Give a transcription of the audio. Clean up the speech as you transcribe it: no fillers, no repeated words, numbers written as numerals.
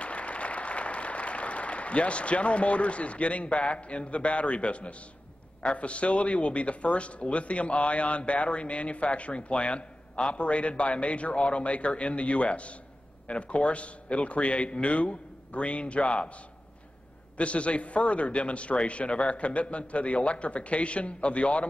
Yes, General Motors is getting back into the battery business. Our facility will be the first lithium-ion battery manufacturing plant operated by a major automaker in the U.S. And of course, it'll create new green jobs. This is a further demonstration of our commitment to the electrification of the automobile.